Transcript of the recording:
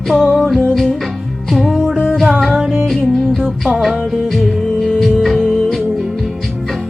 போனது கூடுதானே இங்கு பாடுது.